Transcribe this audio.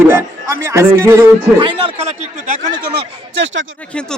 আমি আজকে ফাইনাল খেলাটি একটু দেখানোর জন্য চেষ্টা করি, কিন্তু।